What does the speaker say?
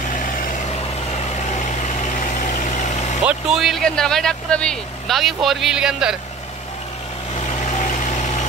और two wheel के अंदर भाई ट्रैक्टर अभी, ना कि फोर व्हील के अंदर।